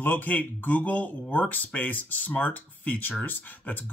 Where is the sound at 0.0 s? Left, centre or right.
Left.